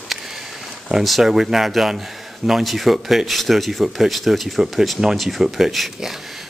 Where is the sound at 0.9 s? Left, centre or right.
Centre.